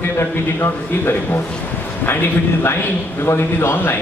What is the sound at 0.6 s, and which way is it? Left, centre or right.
Speech, left.